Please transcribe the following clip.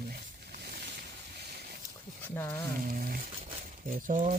그렇구나. 그래서.